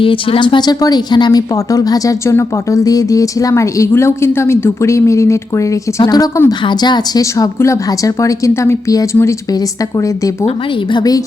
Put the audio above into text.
দিয়েছিলাম। ভাজার পর এখানে আমি পটল ভাজার জন্য পটল দিয়ে দিয়েছিলাম। আর এগুলোও কিন্তু আমি দুপুরেই মেরিনেট করে রেখেছিলাম। যত রকম ভাজা আছে সবগুলো ভাজার পরে কিন্তু আমি পেঁয়াজ মরিচ বেরেস্তা করে দেব। আমার এইভাবেই।